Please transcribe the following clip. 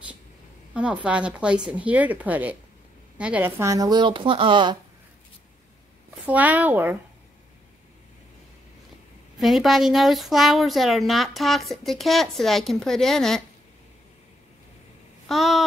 I'm going to find a place in here to put it. I got to find a little flower. If anybody knows flowers that are not toxic to cats that I can put in it. Oh.